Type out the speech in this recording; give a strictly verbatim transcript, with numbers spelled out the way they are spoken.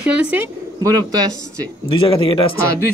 খেলেছি, ভৈরব তো আসছে। দুই জায়গা থেকে এটা আসছে। হ্যাঁ, দুই।